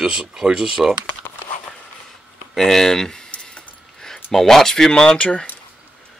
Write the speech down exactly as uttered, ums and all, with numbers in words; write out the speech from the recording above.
Just close this up. And my WatchView monitor.